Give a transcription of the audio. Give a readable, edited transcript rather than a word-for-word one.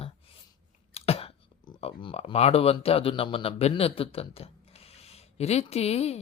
ಮಾಡುವಂತೆ ಅದು ನಮ್ಮನ್ನು ಬೆನ್ನತ್ತುತ್ತಂತೆ. ಈ ರೀತಿ.